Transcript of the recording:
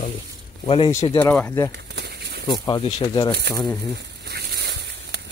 الله. ولا هي شجرة واحدة، شوف هذه الشجرة الثانية هنا.